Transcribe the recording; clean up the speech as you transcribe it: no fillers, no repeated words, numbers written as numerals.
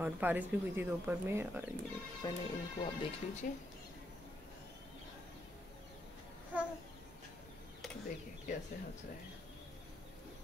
और बारिश भी हुई थी दोपहर में। और ये देखिए, पहले इनको आप देख लीजिए, देखिए कैसे हंस रहे हैं।